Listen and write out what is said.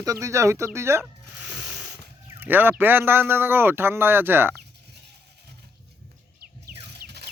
ভিতর দিয়ে যা, ভিতর দিয়ে যা। এরা প্যান্ট আন গো, ঠান্ডায় আছে।